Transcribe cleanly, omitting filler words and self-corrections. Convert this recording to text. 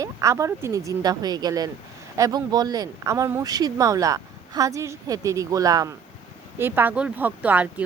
আবারও তিনি জিন্দা হয়ে গেলেন এবং বললেন, আমার মুর্শিদ মাওলা হাজির হে তেরি গোলাম। এই পাগল ভক্ত আর কেউ।